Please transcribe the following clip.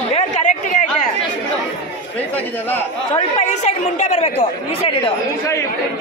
ಕರೆಕ್ಟ್ಗೆ ಐತೆ. ಸ್ವಲ್ಪ ಈ ಸೈಡ್ ಮುಂದೆ ಬರಬೇಕು, ಈ ಸೈಡ್ ಇಡು.